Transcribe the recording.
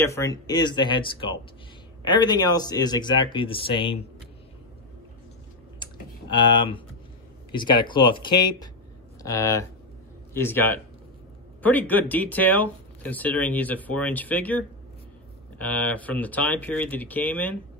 Different is the head sculpt. Everything else is exactly the same. He's got a cloth cape. He's got pretty good detail considering he's a 4-inch figure from the time period that he came in.